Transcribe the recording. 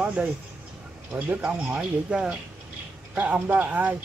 Đi. Rồi đức ông hỏi vậy chứ cái ông đó ai?